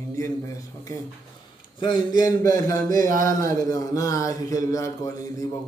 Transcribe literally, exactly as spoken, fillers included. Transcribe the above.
Indian players. Okay, so Indian பிளேயர்ஸில் வந்து யாரெல்லாம் இருக்காங்கன்னா, ஆஸ் யூஷுவல் விராட் கோலி, தீபக்.